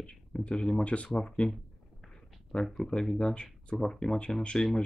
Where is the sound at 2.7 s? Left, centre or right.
Centre.